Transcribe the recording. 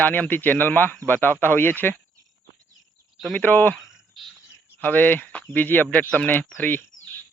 નાની અમથી ચેનલમાં બતાવતા હોઈએ છીએ. તો મિત્રો, હવે બીજી અપડેટ તમને ફરી.